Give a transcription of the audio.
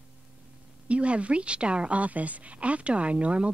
You have reached our office after our normal